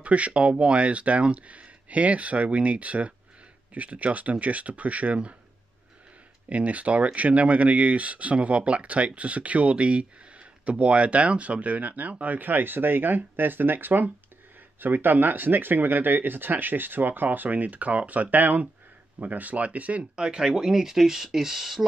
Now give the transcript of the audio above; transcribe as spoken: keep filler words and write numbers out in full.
Push our wires down here, so we need to just adjust them just to push them in this direction. Then we're gonna use some of our black tape to secure the, the wire down, so I'm doing that now. Okay, so there you go, there's the next one. So we've done that. So the next thing we're gonna do is attach this to our car. So we need the car upside down. We're gonna slide this in. Okay, what you need to do is slide